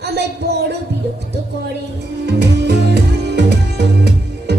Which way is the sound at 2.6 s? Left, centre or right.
Right.